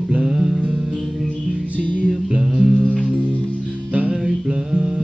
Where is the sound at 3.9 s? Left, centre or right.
Right.